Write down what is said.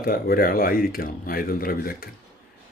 ഒരാളായിരിക്കണം നയതന്ത്ര വിദഗ്ധൻ.